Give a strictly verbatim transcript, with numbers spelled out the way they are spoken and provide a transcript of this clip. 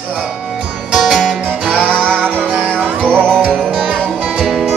Up, not down for.